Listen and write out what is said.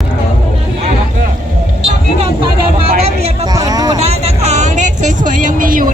ที่เดินไปเดินมาแวะเวียนมาเปิดดูได้นะคะ เลขสวยๆยังมีอยู่